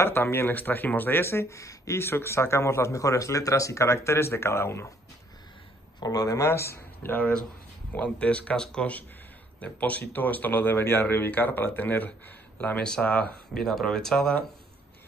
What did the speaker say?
También extrajimos de ese y sacamos las mejores letras y caracteres de cada uno. Por lo demás, ya ves, guantes, cascos, depósito. Esto lo debería reubicar para tener la mesa bien aprovechada.